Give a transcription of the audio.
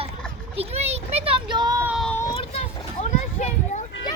Hikmet amca orada şey.